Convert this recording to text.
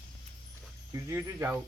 Cucu tu jauh.